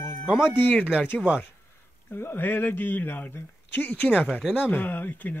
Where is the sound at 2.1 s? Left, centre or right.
Left.